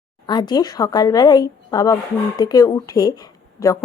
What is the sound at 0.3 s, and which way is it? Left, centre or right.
Speech, centre.